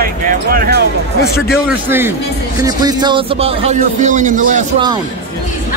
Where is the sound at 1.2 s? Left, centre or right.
Left.